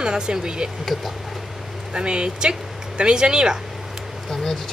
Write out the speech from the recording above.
7000 V で。受けた。ダメージチェック。ダメージじゃねえわ。ダメージ。